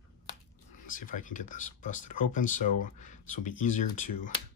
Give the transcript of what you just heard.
Let's see if I can get this busted open so this will be easier to